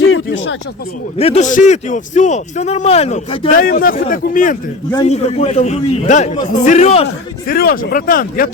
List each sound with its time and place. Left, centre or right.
0.0 s a sound: left
1.2 s a man's voice: left
3.5 s a man's voice: left
7.4 s speech: left